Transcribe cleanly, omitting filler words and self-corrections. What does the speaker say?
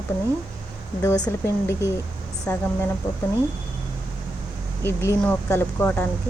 దోశల పిండికి సగం మినపప్పుని ఇడ్లీ నూక కలుపుకోవటానికి.